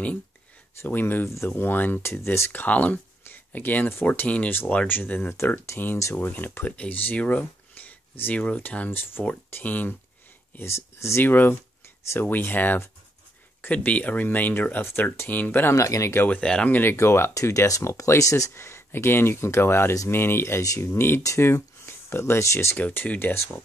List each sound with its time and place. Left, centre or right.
0.8 s speech: left
2.6 s speech: left
10.6 s speech: left
11.2 s speech: left
15.7 s speech: left
16.3 s speech: centre
16.9 s speech: left
22.8 s speech: left
23.1 s speech: left